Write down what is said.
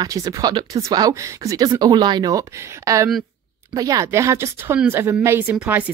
Matches the product as well, because it doesn't all line up. But yeah, they have just tons of amazing prices.